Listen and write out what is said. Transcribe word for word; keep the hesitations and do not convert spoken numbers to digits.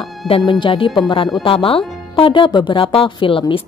Dan menjadi pemeran utama pada beberapa film mistis.